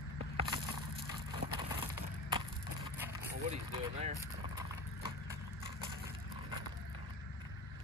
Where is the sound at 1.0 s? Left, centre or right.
Centre.